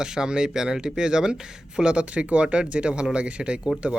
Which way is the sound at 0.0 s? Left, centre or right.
Centre.